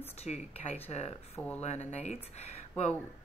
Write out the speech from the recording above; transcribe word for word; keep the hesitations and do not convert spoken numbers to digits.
To cater for learner needs. Well,